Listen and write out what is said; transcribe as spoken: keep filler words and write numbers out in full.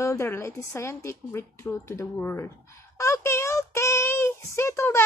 Their latest scientific breakthrough to the world. Okay, okay, settle down.